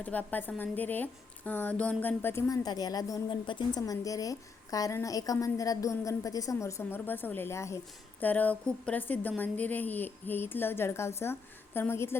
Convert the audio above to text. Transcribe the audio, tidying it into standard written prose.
बाप्पाचं मंदिर आहे. दोन गणपती म्हणतात याला. दोन गणपतींचं मंदिर आहे, कारण एका मंदिरात दोन गणपती समोर समोर बसवलेले आहे. तर खूप प्रसिद्ध मंदिर आहे हे इथलं जळगावचं. तर मग इथलं.